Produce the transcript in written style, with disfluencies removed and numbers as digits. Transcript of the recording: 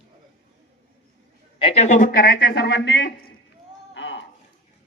याच्यासोबत करायचंय सर्वांनी. हा.